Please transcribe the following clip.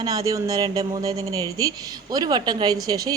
ആദ്യം 1 2 3 എന്നിങ്ങനെ എഴുതി ഒരു വട്ടം കഴിഞ്ഞ ശേഷം.